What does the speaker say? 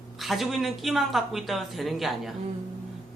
가지고 있는 끼만 갖고 있다고 해서 되는 게 아니야.